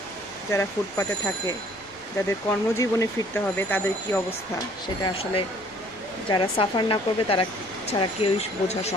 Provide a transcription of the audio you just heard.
যারা ফুটপাতে থাকে, যাদের কর্মজীবনে ফিরতে হবে, তাদের কি অবস্থা, সেটা আসলে যারা সাফার না করবে তারা ছাড়া কেউই বোঝা।